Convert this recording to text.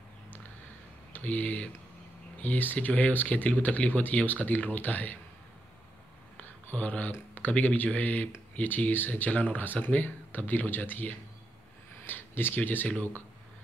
तो ये इससे जो है उसके दिल को तकलीफ़ होती है, उसका दिल रोता है और कभी कभी जो है ये चीज़ जलन और हसद में तब्दील हो जाती है, जिसकी वजह से लोग।